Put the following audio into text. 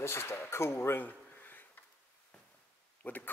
It's just a cool room. With the